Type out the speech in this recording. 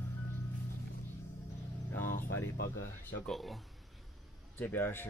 然后怀里抱个小狗，这边是。